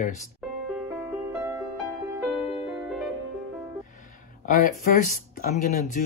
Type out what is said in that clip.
Alright, first I'm gonna do